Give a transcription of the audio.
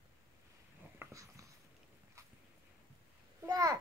No.